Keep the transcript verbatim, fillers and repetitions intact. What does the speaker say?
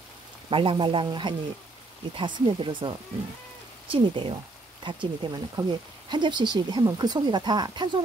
말랑말랑하니 다 스며들어서 음, 찜이 돼요. 닭찜이 되면 거기 한 접시씩 하면 그 속에가 다 탄소.